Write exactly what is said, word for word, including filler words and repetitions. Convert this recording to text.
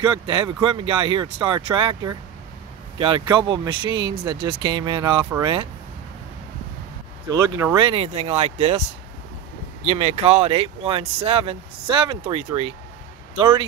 Cook, the heavy equipment guy here at Star Tractor. Got a couple of machines that just came in off of rent. If you're looking to rent anything like this, give me a call at eight one seven, seven three three, three